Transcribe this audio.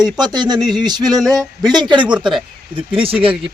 25ನೇ ಇಸ್ವಿಲಲ್ಲೇ building ಕೆಳಗೆ ಬಿಡ್ತಾರೆ. ಇದು ಫಿನಿಶಿಂಗ್ ಆಗಿ.